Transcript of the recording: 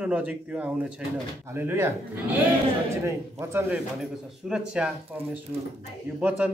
नजिक त्यो आउने छैन। हालेलुया। साँच्ची नै वचनले भनेको छ सुरक्षा परमेश्वर। यो वचन।